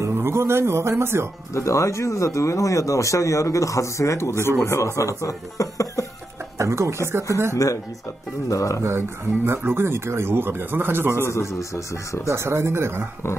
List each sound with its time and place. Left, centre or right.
0.0 s speech: right
1.5 s speech: left
6.6 s speech: right
7.5 s speech: left
8.8 s speech: right
11.2 s speech: left
12.3 s speech: right